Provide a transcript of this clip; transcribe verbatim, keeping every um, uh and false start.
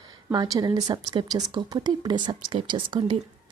మా ఛానల్ని సబ్స్క్రైబ్ చేసుకోకపోతే ఇప్పుడే సబ్స్క్రైబ్ చేసుకోండి.